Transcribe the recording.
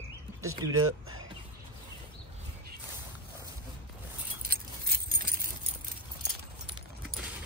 This dude up.